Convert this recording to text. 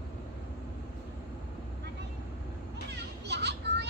Và đây cái này dễ coi.